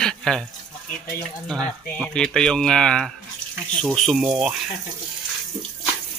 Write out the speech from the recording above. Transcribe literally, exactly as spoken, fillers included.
Makita yung ano natin. Makita yung uh, suso mo.